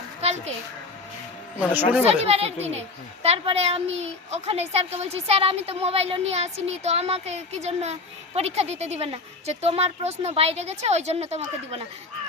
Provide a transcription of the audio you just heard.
কালকে। মানে শনিবারে? শনিবারের দিনে। তারপরে আমি ওখানে স্যারকে বলছি, স্যার আমি তো মোবাইলও নিয়ে আসিনি, তো আমাকে কি জন্য পরীক্ষা দিতে দিবে না? যে তোমার প্রশ্ন বাইরে গেছে, ওই জন্য তোমাকে দিব না।